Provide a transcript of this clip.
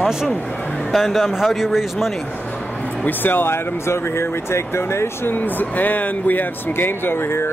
Awesome. And how do you raise money? We sell items over here, we take donations, and we have some games over here.